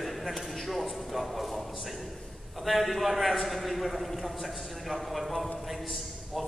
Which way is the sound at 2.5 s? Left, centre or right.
Centre.